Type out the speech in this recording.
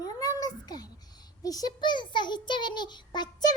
നമസ്കാരം. വിശപ്പ് സഹിച്ചവനെ പച്ച.